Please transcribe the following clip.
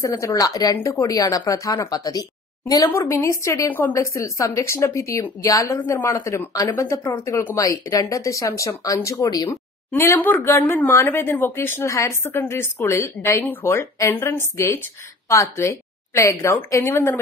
വികസനത്തിനുള്ള 2 കോടിയാണ് പ്രധാന പദ്ധതി. നിലമ്പൂർ മിനി സ്റ്റേഡിയം കോംപ്ലക്സിൽ സംരക്ഷണ ഭിത്തിയും ഗ്യാലറി നിർമ്മാണത്തിനും അനുബന്ധ പ്രവൃത്തികൾക്കുമായി 2.5 കോടിയും Nilambur government Manavedan vocational higher secondary സ്കൂളിൽ dining hall, entrance gate, pathway, playground എന്നിവ.